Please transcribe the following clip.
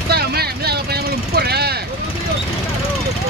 Sama, banyak lumpur ya.